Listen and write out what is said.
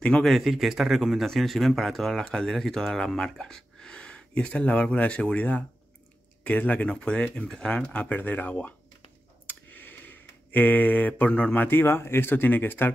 Tengo que decir que estas recomendaciones sirven para todas las calderas y todas las marcas. Y esta es la válvula de seguridad, que es la que nos puede empezar a perder agua. Por normativa, esto tiene que estar